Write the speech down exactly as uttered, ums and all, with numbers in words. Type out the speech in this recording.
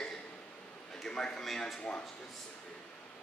I give my commands once. Good sit, baby.